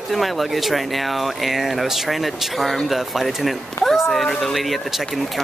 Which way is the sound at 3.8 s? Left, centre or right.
Left.